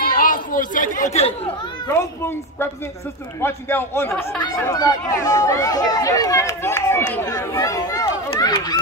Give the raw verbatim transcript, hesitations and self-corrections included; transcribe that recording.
Eyes for a second. Okay, those balloons represent sister watching down on us. So it's not.